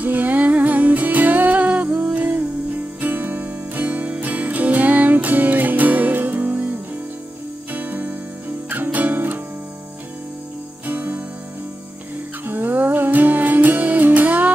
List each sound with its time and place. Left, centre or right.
0.0 s music: right
10.9 s music: right
12.4 s music: right